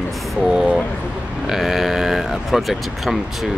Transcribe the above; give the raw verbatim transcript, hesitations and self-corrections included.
For uh, a project to come to.